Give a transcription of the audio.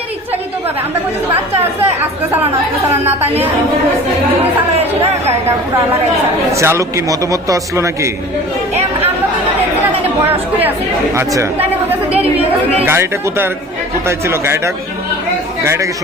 ইচ্ছাকৃত ভাবে আমরা বলছি বাচ্চা আছে, আস্তে চালান, আস্তে চালান, না তাই জোরে চালাই এসে গাড়িটা পুরা লাগাইছে। চালক কি মতমত্ত আসলো নাকি? আমরা তো এটা দেখছি না, তাই বয়স্ক আছে। আচ্ছা। তাই বলতেছে দেরি হয়ে গেছে, দেরি। গাড়িটা কোথায় কোথায় ছিল? গাড়িটা কি?